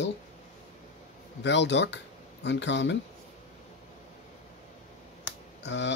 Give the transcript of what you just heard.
Valduk, uncommon.